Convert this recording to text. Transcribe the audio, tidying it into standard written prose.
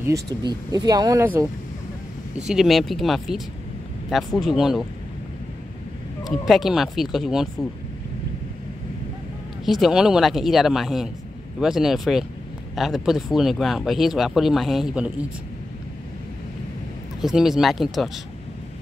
Used to be. If you are honest though, you see the man picking my feet? That food he want though. He pecking my feet because he want food. He's the only one I can eat out of my hands. The rest of them afraid. I have to put the food in the ground. But here's what I put in my hand, he's going to eat. His name is Macintosh.